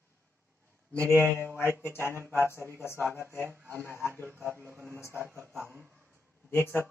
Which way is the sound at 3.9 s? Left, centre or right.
Right.